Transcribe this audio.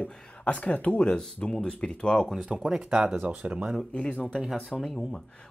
As criaturas do mundo espiritual, quando estão conectadas ao ser humano, eles não têm reação nenhuma.